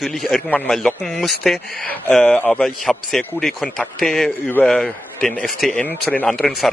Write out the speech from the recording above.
Natürlich irgendwann mal locken musste, aber ich habe sehr gute Kontakte über den FCN zu den anderen Vereinen.